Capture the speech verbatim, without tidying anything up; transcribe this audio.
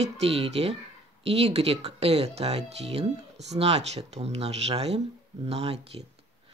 четыре, y это один, значит, умножаем на один.